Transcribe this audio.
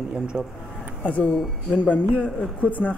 In Ihrem Job? Also wenn bei mir kurz nach